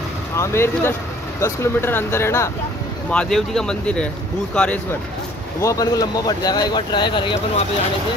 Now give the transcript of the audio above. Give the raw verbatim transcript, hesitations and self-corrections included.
आमेर के जस्ट दस किलोमीटर अंदर है ना महादेव जी का मंदिर है भूतकारेश्वर, वो अपन को लंबा पड़ जाएगा। एक बार ट्राई करेंगे अपन वहाँ पे जाने से।